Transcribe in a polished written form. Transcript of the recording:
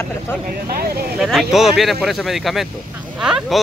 Persona, ¿verdad? ¿Y todos vienen por ese medicamento? ¿Ah?